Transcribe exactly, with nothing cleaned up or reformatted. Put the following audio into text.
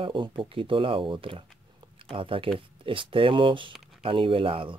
Un poquito la otra, hasta que estemos anivelados.